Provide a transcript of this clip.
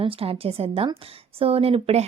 Start చేసేద్దాం. So నేను ఇప్పుడే